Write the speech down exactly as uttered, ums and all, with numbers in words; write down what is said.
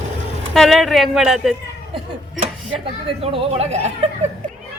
ಅಲ್ಲಡ್ರಿ, ಹೆಂಗ್ ಮಾಡತೈತಿ. ನೋಡು ಒಳಗ.